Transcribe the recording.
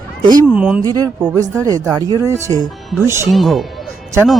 এই মন্দিরের প্রবেশদ্বারে দাঁড়িয়ে রয়েছে দুই সিংহ, যেন।